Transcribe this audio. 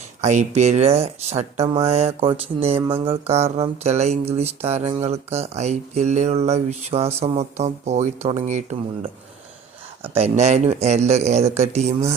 IPL-ലെ ശക്തമായ കുറച്ച് നിയമങ്ങൾ കാരണം ചില ഇംഗ്ലീഷ് താരങ്ങൾക്ക് IPL-ലുള്ള വിശ്വാസം മൊത്തം പോയി തുടങ്ങിയിട്ടുമുണ്ട്. അപ്പം എന്നായാലും ഏതൊക്കെ ടീം.